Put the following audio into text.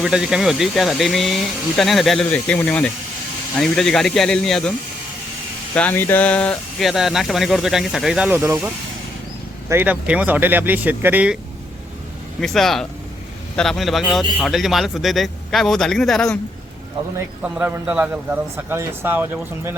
विटाची कमी होती, त्यासाठी मी विटा नेण्यासाठी आलेलो होते टेंभुर्णीमध्ये आणि विटाची गाडी काही आलेली नाही अजून. तर आम्ही इथं की आता नाश्ता पाणी करतो, कारण की सकाळी चाललो होतो लवकर. तर इथं फेमस हॉटेल आहे आपली शेतकरी मिसळ. तर आपण इथं बघणार आहोत, हॉटेलचे मालक सुद्धा इथे आहेत. काय भाऊ, झाले की नाही तयार अजून? अजून एक 15 मिनटं लागेल, कारण सकाळी 6 वाजेपासून मी.